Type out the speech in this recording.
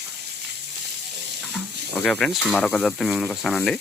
Okay friends, మరొక జత మీ ముందుకు వస్తానండి.